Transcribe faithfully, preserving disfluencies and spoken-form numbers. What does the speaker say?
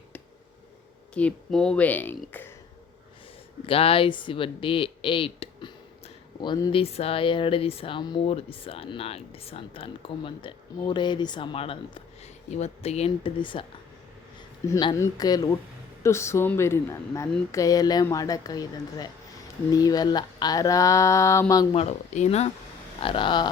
Keep moving guys. ಇವತ್ತು day eight. ಒಂದು ದಿವಸ, ಎರಡು ದಿವಸ, ಮೂರು ದಿವಸ, ನಾಲ್ಕು ದಿವಸ ಅಂತ ಅಂದ್ಕೊಂಬಂದೆ. ಮೂರೇ ದಿವಸ ಮಾಡೋದಂತ. ಇವತ್ತು ಎಂಟು ದಿವಸ. ನನ್ನ ಕೈಯಲ್ಲಿ ಹುಟ್ಟು ಸೋಂಬೇರಿ ನಾನು. ನನ್ನ ಕೈಯಲ್ಲೇ ಮಾಡೋಕ್ಕಾಗಿದೆ ಅಂದರೆ ನೀವೆಲ್ಲ ಆರಾಮಾಗಿ ಮಾಡ್ಬೋದು. ಏನೋ ಆರಾ.